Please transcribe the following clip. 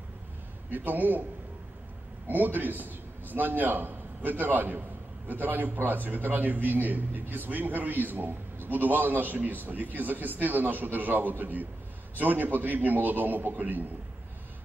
І тому мудрість, знання ветеранів, ветеранів праці, ветеранів війни, які своїм героїзмом збудували наше місто, які захистили нашу державу тоді, сьогодні потрібні молодому поколінню.